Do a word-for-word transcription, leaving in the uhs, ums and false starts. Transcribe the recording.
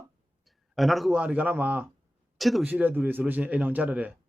အဲနောက်တစ်ခုကဒီကာလမှာချစ်သူရှိတဲ့သူတွေဆိုလို့ရှိရင်အိမ်ထောင်ကျတတ်တယ်။